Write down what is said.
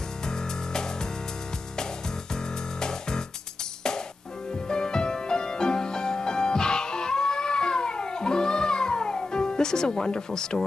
This is a wonderful story.